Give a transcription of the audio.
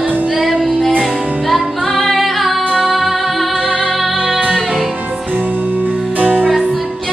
Of them and bat my eyes. Press against.